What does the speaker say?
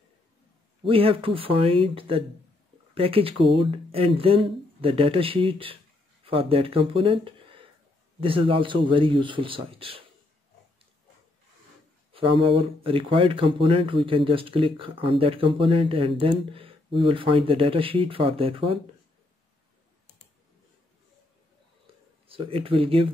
We have to find the package code and then the datasheet for that component. This is also a very useful site. From our required component, we can just click on that component and then we will find the datasheet for that one. So it will give